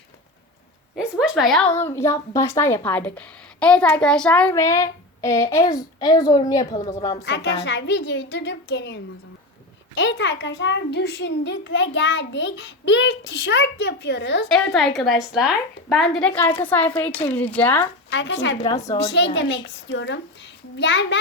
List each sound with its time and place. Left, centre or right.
0.9 s a sound: centre
1.8 s a woman's voice: centre
7.3 s a child's voice: left
14.4 s speech: centre
18.1 s a woman's voice: left
18.6 s a woman's voice: centre
18.9 s a child's voice: left